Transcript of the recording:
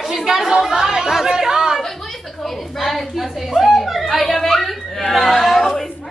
She's got to go buy. Wait, what is the code? Are you ready? Yeah.